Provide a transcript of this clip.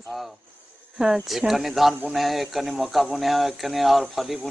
हाँ। अच्छा। एक कनी धान बुने हैं, एक कनी मक्का बुने हैं, एक कनी और फली बुने।